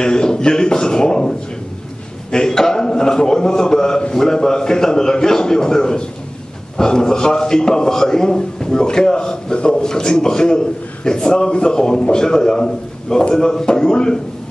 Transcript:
יליד חברון. כאן אנחנו רואים אותו אולי בקטע המרגש ביותר שהוא זכה אי פעם בחיים, הוא לוקח בתור קצין בכיר את שר הביטחון, משה דיין, ועושה לו טיול.